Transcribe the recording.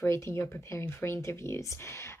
You're preparing for interviews.